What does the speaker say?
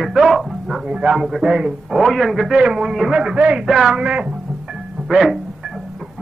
Itu. Nak ngidam gedé. Oh, yén gedé munyiné gedé idamné. Béh.